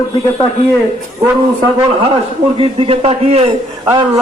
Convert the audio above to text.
দিকে তাকিয়ে, গরু ছাগল হাঁস মুরগির দিকে তাকিয়ে আল্লাহ।